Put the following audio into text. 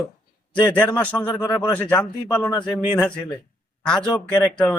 যে 1.5 মাস সংসার করার পরে সে জানতেই পারলো না যে মেয়ে না ছেলে। আজব ক্যারেক্টার।